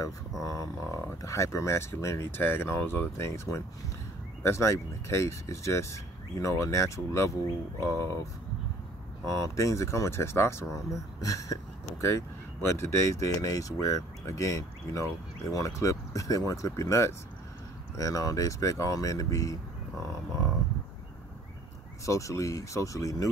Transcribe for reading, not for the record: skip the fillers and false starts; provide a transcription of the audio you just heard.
The hypermasculinity tag and all those other things, when that's not even the case. It's just, you know, a natural level of things that come with testosterone, man. Okay, but in today's day and age where, again, you know, they want to clip they want to clip your nuts, and they expect all men to be socially